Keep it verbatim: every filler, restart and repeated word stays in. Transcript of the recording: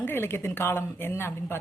இலக்கியத்தின் காலம் என்ன அப்படின்னு.